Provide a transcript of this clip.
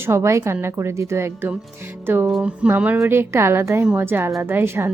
সবাই কান্না করে দিত একদম। তো মামার বাড়ি একটা আলাদাই মজা, আলাদাই শান্তি।